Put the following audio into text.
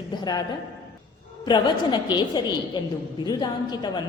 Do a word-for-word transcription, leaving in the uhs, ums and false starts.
ಪ್ರಸಿದ್ಧರಾದ ಪ್ರವಚನ ಕೇಸರಿ ಎಂದು ಬಿರುದಾಂಕಿತವನ್ನು.